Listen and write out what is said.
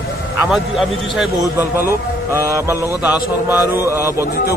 আমি চাই বহুত ভাল পালোঁ। আমাৰ লগত শৰ্মা আৰু বঞ্জিতেও।